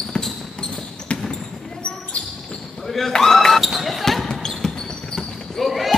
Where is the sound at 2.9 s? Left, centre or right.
Centre.